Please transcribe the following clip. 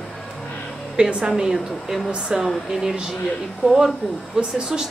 Pensamento, emoção, energia e corpo, você sustenta.